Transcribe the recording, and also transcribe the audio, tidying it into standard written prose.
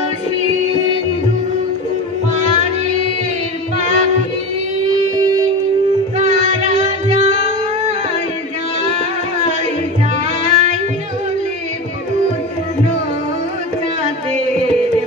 সিন্ধু পারের পাখি তারা যায় যায় যায় চলে পূর্ণ চাঁদের।